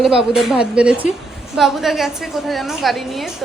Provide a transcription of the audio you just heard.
বাবুদার ভাত বেড়েছি, বাবুদা গেছে কোথায় জানো গাড়ি নিয়ে।